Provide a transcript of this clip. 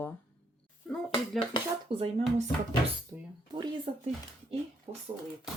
Ну і для початку займемось капустою. Порізати і посолити.